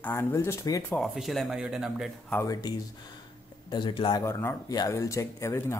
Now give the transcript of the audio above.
And we'll just wait for official MIUI 10 update, how it is, does it lag or not. Yeah, we'll check everything.